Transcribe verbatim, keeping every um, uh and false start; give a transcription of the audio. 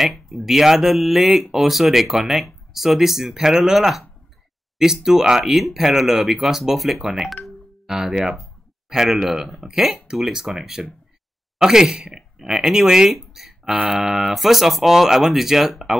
The other leg also they connect. So this is in parallel lah. These two are in parallel because both leg connect. Uh, they are parallel. Okay, two legs connection. Okay. Uh, anyway, uh, first of all, I want to just I